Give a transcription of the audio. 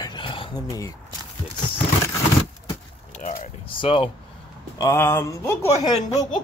Let me get. Alrighty, so we'll go ahead and we'll